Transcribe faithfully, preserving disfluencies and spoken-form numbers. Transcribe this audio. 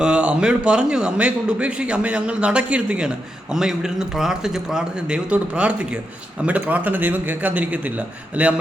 അമ്മയോട് പറഞ്ഞു, അമ്മയെ കൊണ്ട് ഉപേക്ഷിക്കുക, അമ്മയെ ഞങ്ങൾ നടക്കിയിരുത്തുകയാണ്. അമ്മ ഇവിടെ ഇരുന്ന് പ്രാർത്ഥിച്ച് പ്രാർത്ഥിച്ച് ദൈവത്തോട് പ്രാർത്ഥിക്കുക. അമ്മയുടെ പ്രാർത്ഥന ദൈവം കേൾക്കാതിരിക്കത്തില്ല. അല്ലെ അമ്മ.